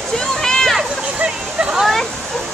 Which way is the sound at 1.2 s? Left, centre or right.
Right.